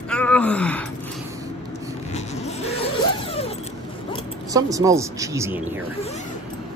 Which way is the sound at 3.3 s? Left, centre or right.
Centre.